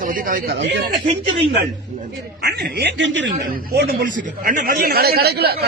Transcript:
ஏன் கெஞ்சுறீங்கள் அண்ணன்? ஏன் கெஞ்சுறீங்க? போட்டும் போலீஸுக்கு அண்ணன் மதியம். கடைக்குள்ள.